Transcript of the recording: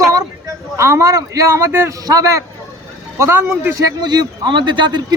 আমাদের সাবেক প্রধানমন্ত্রী শেখ মুজিব আমাদের জাতির।